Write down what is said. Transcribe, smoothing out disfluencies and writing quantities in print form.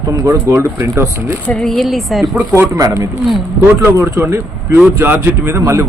మొత్తం కూడా gold print వస్తుంది. Sir, really sir. ఇప్పుడు కోట్ మేడం ఇది. కోట్ లో కూడా చూడండి, ప్యూర్ జార్జెట్ మీద మళ్ళీ.